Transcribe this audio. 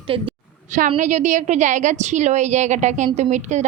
সামনে যদি একটু জায়গা ছিল এই জায়গাটা, কিন্তু মিটকে।